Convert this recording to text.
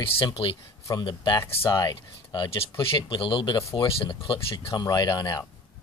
Simply from the back side. Just push it with a little bit of force and the clip should come right on out.